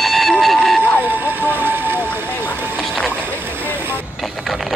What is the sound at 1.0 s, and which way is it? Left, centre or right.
Vehicle, right.